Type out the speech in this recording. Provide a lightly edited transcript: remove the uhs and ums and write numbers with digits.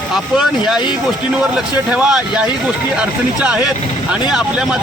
आपण ह्याही गोष्टींवर लक्ष ठेवा, याही गोष्टी अडचणीच्या आहेत आणि आपल्या.